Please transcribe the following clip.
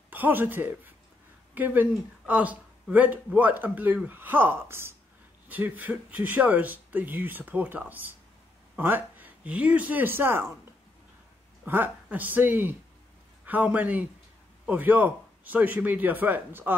Positive, giving us red, white and blue hearts to show us that you support us. Alright? Use this sound, right, and see how many of your social media friends are